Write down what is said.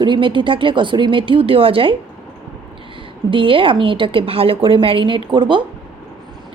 মেথি থাকলে কসুরি মেথিও দেওয়া যায়। দিয়ে আমি এটাকে ভালো করে ম্যারিনেট করব।